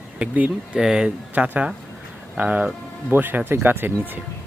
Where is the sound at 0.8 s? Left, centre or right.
Centre.